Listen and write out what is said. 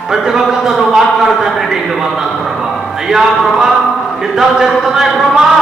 ప్రతి ఒక్కరితో నువ్వు మాట్లాడు తండ్రి, నీకు వందనాలు ప్రభా. అయ్యా ప్రభా, యుద్ధాలు జరుగుతున్నాయి ప్రభా.